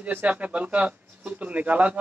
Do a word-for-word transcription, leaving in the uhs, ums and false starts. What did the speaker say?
जैसे आपने बल का सूत्र निकाला था।